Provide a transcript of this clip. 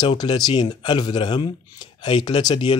36 ألف درهم، أي 3 ديال.